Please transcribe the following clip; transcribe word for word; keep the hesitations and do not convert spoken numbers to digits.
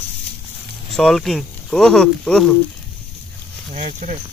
ସଲକିଂ, ଓହୋ ଓହୋ।